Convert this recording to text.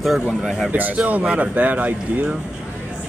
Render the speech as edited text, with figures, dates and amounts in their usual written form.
Third one that I have, guys. It's still not a bad idea.